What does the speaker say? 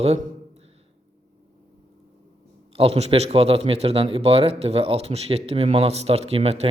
65 kvadrat metrdən ibarətdir və 67 min manat start qiymət təyin.